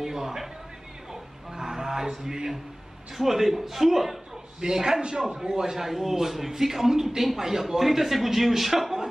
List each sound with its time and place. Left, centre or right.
0.0 s a sound: centre
1.1 s music: centre
3.2 s a man's voice: centre
4.6 s a man's voice: centre